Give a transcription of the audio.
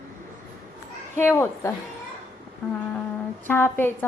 हे होतं. चहा प्यायचा.